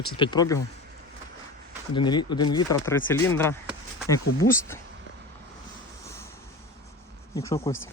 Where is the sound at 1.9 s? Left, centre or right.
Centre.